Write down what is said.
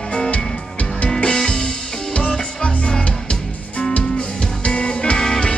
Pots passar.